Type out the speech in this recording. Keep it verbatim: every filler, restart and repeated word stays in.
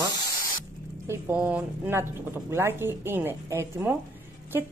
Λοιπόν, να το το κοτοπουλάκι είναι έτοιμο. Και